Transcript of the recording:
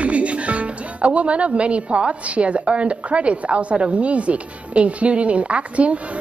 A woman of many parts, she has earned credits outside of music, including in acting,